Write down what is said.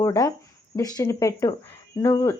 కూడా దృష్టిని పెట్టు. నువ్వు.